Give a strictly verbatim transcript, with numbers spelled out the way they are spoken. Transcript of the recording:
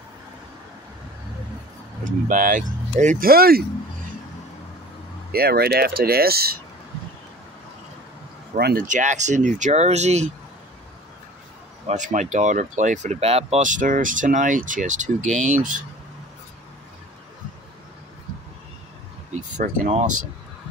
There's my bag. A P! Yeah, right after this, run to Jackson, New Jersey. Watch my daughter play for the Batbusters tonight. She has two games. Be freaking awesome.